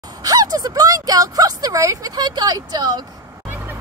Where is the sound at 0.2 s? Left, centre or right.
Right.